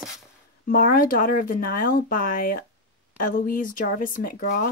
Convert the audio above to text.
Mara, Daughter of the Nile by Eloise Jarvis McGraw.